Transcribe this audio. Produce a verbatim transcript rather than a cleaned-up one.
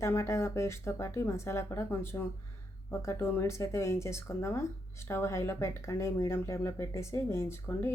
టమాటా పేస్ట్తో పాటు ఈ మసాలా కూడా కొంచెం ఒక టూ మినిట్స్ అయితే వేయించేసుకుందామా. స్టవ్ హైలో పెట్టకండి, మీడియం ఫ్లేమ్లో పెట్టేసి వేయించుకోండి.